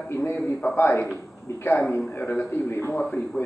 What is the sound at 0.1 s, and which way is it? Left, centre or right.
A man's voice, left.